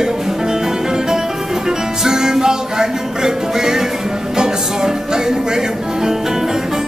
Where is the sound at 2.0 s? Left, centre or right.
Right.